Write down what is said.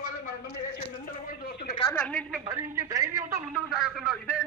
వాళ్ళు మన మీద వేసే నిందలు కూడా చూస్తుంటారు. కానీ అన్నింటిని భరించి ధైర్యంతో ముందుకు సాగుతున్నావు. ఇదే.